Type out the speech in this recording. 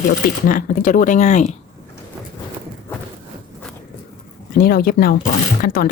เดียวติดนะมันถึงจะรูดได้ง่าย อันนี้เราเย็บเนาก่อนขั้นตอน